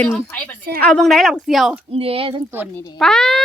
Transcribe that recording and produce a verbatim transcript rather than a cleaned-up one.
เอาบังไดหลักเสียว เด้ทั้งต้นนี่เด้ ป้า